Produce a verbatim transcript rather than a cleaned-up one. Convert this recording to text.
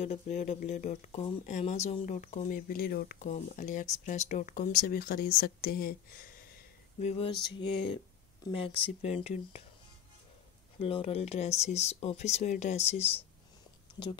W W dot com, Amazon dot com, eBay dot com, AliExpress dot com से भी ख़रीद सकते हैं। Viewers, ये maxi printed floral dresses, office wear dresses जो।